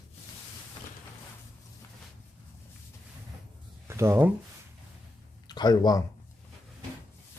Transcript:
그 다음 갈왕.